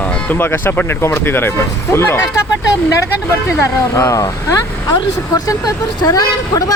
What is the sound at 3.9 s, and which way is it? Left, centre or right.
Speech, left.